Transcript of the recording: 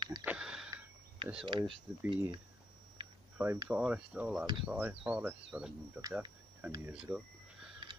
This used to be prime forest, all that was forest when I moved up here 20 years ago.